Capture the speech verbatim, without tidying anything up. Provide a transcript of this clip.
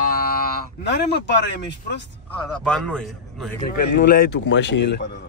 N-are, mă, bară M, ești prost? A, da. Ba nu e, nu e, cred că nu le ai tu cu mașinile.